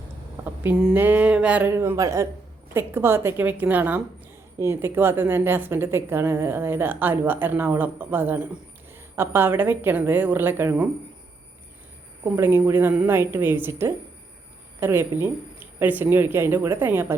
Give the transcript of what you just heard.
പിന്നെ വേറൊരു തെക്ക് ഭാഗത്തേക്ക് വെക്കുന്ന കാണാം. ഈ തെക്ക് ഭാഗത്ത് നിന്ന് എന്റെ ഹസ്ബൻഡ് തെക്കാണ്, അതായത് ആലുവ എറണാകുളം ഭാഗമാണ്. അപ്പോൾ അവിടെ വെക്കണത് ഉരുളക്കിഴങ്ങും കുമ്പളങ്ങയും കൂടി നന്നായിട്ട് വേവിച്ചിട്ട് കറിവേപ്പിലയും വെളിച്ചെണ്ണയും ഒഴിക്കുക, അതിന്റെ കൂടെ തേങ്ങാപ്പാൽ.